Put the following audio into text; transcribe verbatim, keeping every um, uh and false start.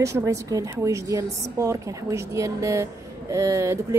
شنو بغيتي، كاين الحوايج ديال ال sport، كاين حوايج ديال آه، دوك.